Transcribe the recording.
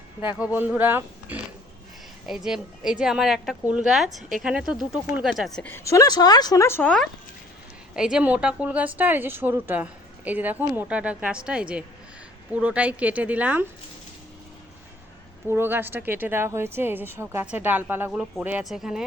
দেখো বন্ধুরা, এই যে আমার একটা কুল গাছ, এখানে তো দুটো কুল গাছ আছে। শোনা সর, শোনা সর। এই যে মোটা কুল গাছটা আর এই যে সরুটা, এই যে দেখো মোটাটা গাছটা, এই যে পুরোটাই কেটে দিলাম, পুরো গাছটা কেটে দেওয়া হয়েছে। এই যে সব গাছের ডালপালাগুলো পড়ে আছে এখানে।